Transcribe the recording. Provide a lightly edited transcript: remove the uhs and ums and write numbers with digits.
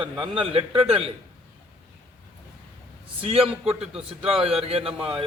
ನನ್ನ ಲೆಟರ್ಡಲ್ಲಿ CM ಕೊಟ್ಟಿದ್ದು ಸಿದ್ದರಾಮಯ್ಯವರಿಗೆ, ನಮ್ಮ.